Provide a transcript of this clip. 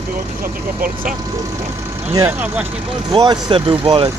Było dużo tego bolca? Nie. No nie ma właśnie bolca. W Łódźce był bolec.